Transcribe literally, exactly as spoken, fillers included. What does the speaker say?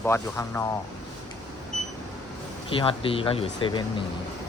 บอสอยู่ข้างนอก พี่ฮอตดีก็อยู่เซเว่นนี้